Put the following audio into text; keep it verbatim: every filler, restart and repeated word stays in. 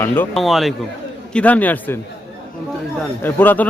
আসসালামু আলাইকুম, কি ধান নিয়ে আসছেন? এ, পুরাতন।